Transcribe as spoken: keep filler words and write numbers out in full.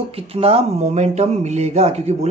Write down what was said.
कितना मोमेंटम मिलेगा, क्योंकि बोला।